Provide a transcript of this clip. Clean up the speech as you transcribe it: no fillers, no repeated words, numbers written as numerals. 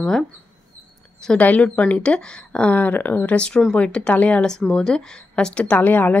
So dilute பண்ணிவிட்டு rest room போயிட்டு தலையை அலசும்போது ஃபஸ்ட்டு தலையை.